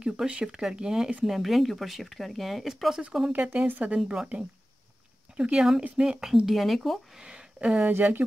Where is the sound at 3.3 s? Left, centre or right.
Right.